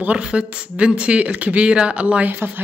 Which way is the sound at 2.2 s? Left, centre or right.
Right.